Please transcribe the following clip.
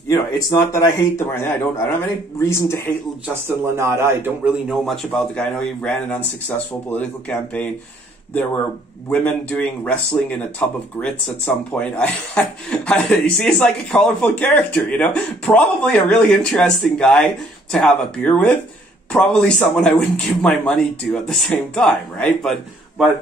You know, it's not that I hate them or anything. I don't have any reason to hate Justin Lanada. I don't really know much about the guy. I know he ran an unsuccessful political campaign. There were women doing wrestling in a tub of grits at some point. You see, he's like a colorful character, you know? Probably a really interesting guy to have a beer with. Probably someone I wouldn't give my money to at the same time, right? But